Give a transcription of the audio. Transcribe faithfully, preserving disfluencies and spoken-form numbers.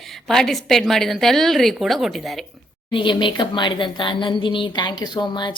Participate ಮಾಡಿದಂಥ ಎಲ್ಲರಿಗೂ ಕೂಡ ಕೊಟ್ಟಿದ್ದಾರೆ. ನನಗೆ ಮೇಕಪ್ ಮಾಡಿದಂಥ Nandini, thank you so much.